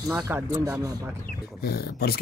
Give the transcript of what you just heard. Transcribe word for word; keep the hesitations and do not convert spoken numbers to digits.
N'a k'a den daminɛ ba kɛ. Parce que.